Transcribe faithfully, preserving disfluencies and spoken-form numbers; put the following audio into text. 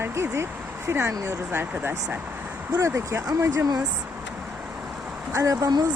Gidip frenliyoruz arkadaşlar. Buradaki amacımız arabamız.